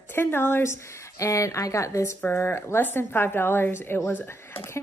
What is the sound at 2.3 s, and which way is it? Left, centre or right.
Speech, left.